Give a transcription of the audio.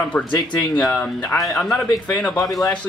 I'm predicting. I'm not a big fan of Bobby Lashley.